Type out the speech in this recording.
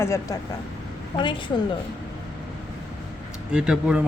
হাজার টাকা, অনেক সুন্দর। এটা পড়বে।